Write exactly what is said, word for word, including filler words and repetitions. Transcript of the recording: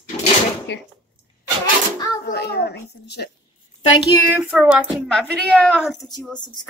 Okay, here. I'll let you let me finish it. Thank you for watching my video. I hope that you will subscribe.